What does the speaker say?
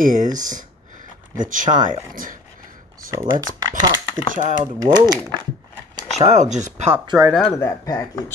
Is the child. So let's pop the child. Whoa! Child just popped right out of that package.